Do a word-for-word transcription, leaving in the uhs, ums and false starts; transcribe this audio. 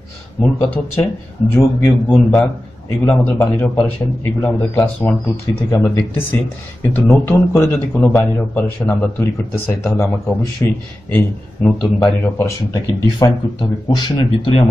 মূল কথা হচ্ছে যোগ, বিয়োগ, গুণ, ভাগ, এগুলো আমাদের বাইনারি অপারেশন, এগুলো আমাদের class one two three থেকে আমরা দেখতেছি। কিন্তু নতুন করে যদি কোনো বাইনারি অপারেশন আমরা তৈরি করতে চাই, তাহলে আমাকে অবশ্যই এই নতুন বাইনারি অপারেশনটাকে ডিফাইন করতে হবে কোশ্চেনের ভিতরে।